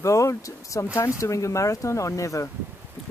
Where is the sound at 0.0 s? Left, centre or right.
Left.